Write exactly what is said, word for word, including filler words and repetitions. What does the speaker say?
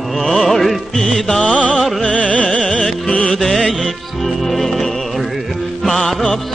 별빛 아래 그대 입술 말없이.